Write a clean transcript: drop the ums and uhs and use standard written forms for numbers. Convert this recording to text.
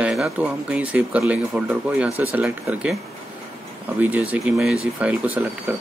आएगा तो हम कहीं सेव कर लेंगे फोल्डर को, यहाँ से सेलेक्ट करके। अभी जैसे कि मैं इसी फाइल को सेलेक्ट करता।